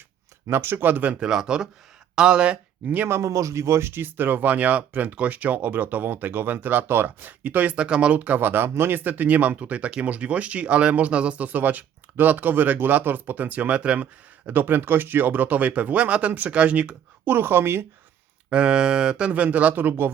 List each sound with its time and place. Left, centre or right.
0.4 s speech: right
1.2 s speech: centre; by 3.1 s right
3.1 s speech: right
17.3 s speech: right
18.5 s speech: centre; by 20.1 s right